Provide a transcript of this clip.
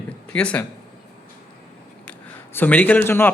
ঠিক আছে? সো মেডিকেলের জন্য।